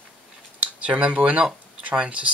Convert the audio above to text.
So remember, we're not trying to